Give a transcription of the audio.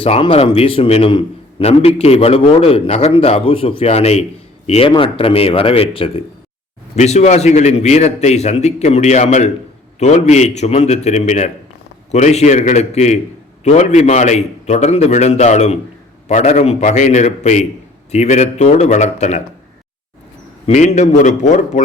சாமரம் வீசும் எனும் நம்பிக்கை வலுவோடு நகர்ந்த அபூ சுஃப்யானை ஏமாற்றமே வரவேற்றது. விசுவாசிகளின் வீரத்தை சந்திக்க முடியாமல் தோல்வியை சுமந்து திரும்பினர். குறைஷியர்களுக்கு தோல்வி மாலை தொடர்ந்து விழுந்தாலும் படரும் பகை நெருப்பை தீவிரத்தோடு வளர்த்தனர். மீண்டும் ஒரு போர்.